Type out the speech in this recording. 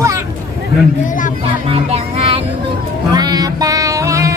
Dan sama dengan 2.